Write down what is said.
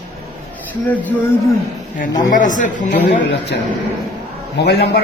ছেলে জহিরুল। হ্যাঁ, নাম্বার আছে, ফোন নাম্বার? আচ্ছা, মোবাইল নাম্বার।